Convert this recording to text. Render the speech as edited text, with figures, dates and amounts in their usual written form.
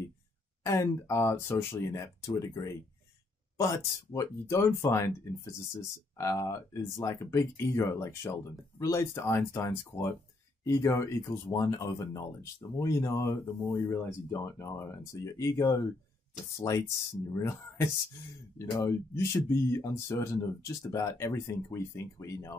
And are socially inept to a degree. But what you don't find in physicists is like a big ego like Sheldon. It relates to Einstein's quote, ego equals 1 over knowledge. The more you know, the more you realize you don't know. And so your ego deflates and you realize, you know, you should be uncertain of just about everything we think we know.